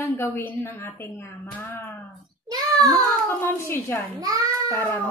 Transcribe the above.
Gawin ng ating mga kamamshi dyan. Para